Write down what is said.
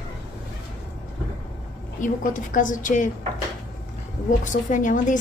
Иво Котев каза, че Локо София няма да.